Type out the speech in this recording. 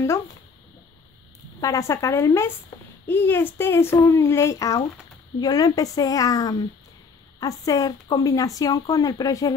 Para sacar el mes. Y este es un layout. Yo lo empecé a hacer combinación con el Project.